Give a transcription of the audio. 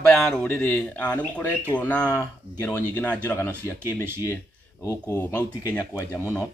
Ya rũrĩrĩ, nĩ gũkoretwo na ngero nyingĩ na njũragano cia kĩmĩciĩ gũkũ Mount Kenya kwanja mũno.